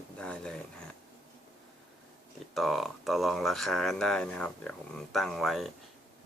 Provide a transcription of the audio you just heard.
ได้เลยนะฮะ ติดต่อต่อรองราคากันได้นะครับ เดี๋ยวผมตั้งไว้